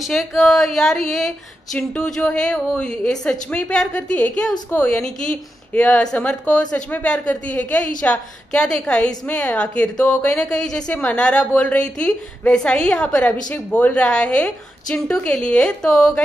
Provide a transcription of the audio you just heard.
अभिषेक यार ये चिंटू जो है वो ये सच में ही प्यार करती है क्या उसको, यानी कि समर्थ को सच में प्यार करती है क्या ईशा? क्या देखा है इसमें आखिर? तो कहीं ना कहीं जैसे मनारा बोल रही थी वैसा ही यहाँ पर अभिषेक बोल रहा है चिंटू के लिए। तो।